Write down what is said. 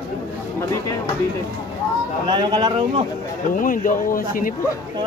Cavite, Cavite. Wala yung kalaro mo. Oo nga, hindi ako sinipot.